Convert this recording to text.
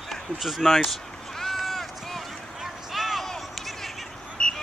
Which is nice.